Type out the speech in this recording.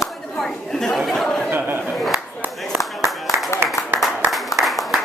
The party. Thanks for coming, guys.